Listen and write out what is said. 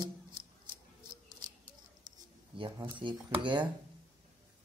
यहाँ से ये खुल गया।